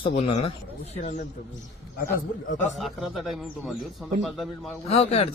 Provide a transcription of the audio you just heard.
बोलणार ना? उशिरानंतर. 11चा टायमिंग तुम्हाला देऊ, समजा 5-10 मिनिट मागे. हो, काय.